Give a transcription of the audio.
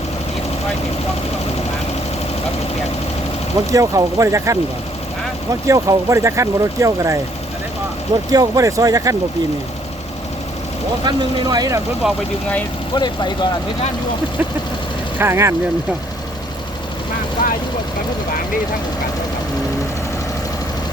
ตีนค่อยตีนความที่ว่ามันวางเราเปลี่ยน ว่าเกี่ยวเขาก็บ่ได้จักขั้นบ่ นะ ว่าเกี่ยวเขาก็บ่ได้จักขั้นบ่รถเกี่ยวก็ได้ อะไรก็ รถเกี่ยวก็บ่ได้ซอยจักขั้นบ่ปีนี้ โอ้คันหนึ่งน้อยๆนั่นเพิ่นบอกไปดึงไงก็ได้ไปตอนนั้นเฮ็ดงานอยู่ ค่างานเนี่ยเนาะ มากป้าอยู่บนการเพิ่นวางได้ทั้งโอกาสครับ อืม